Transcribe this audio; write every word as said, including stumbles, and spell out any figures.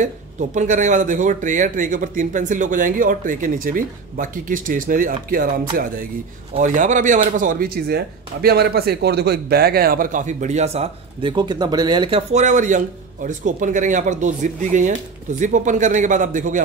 तो ओपन करने के बाद आप देखोगे ट्रे है, ट्रे के ऊपर तीन पेंसिल लॉक हो जाएंगी और ट्रे के नीचे भी बाकी की स्टेशनरी आपकी आराम से आ जाएगी। और यहाँ पर अभी हमारे पास और भी चीज़ें हैं। अभी हमारे पास एक और देखो एक बैग है यहाँ पर काफ़ी बढ़िया सा, देखो कितना बढ़िया लिखा है for ever young. और इसको ओपन करेंगे, यहाँ पर दो जिप दी गई हैं। तो जिप ओपन करने के बाद आप देखोगे।